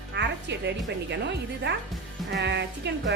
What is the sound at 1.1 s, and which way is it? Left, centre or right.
Speech, right.